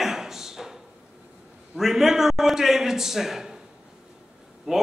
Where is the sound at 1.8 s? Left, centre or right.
Centre.